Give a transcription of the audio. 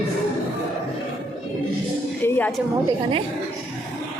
এই আছে মোট এখানে।